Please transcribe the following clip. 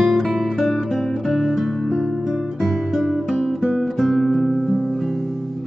(no speech)